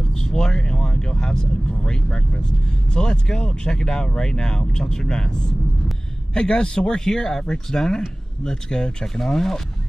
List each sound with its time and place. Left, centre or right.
0.1 s speech: centre